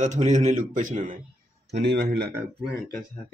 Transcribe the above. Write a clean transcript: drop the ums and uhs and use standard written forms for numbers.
ধনী ধনী লোক পাইছো নে নাই? ধনী মানুহবিলাকে পুৰা এনেকে।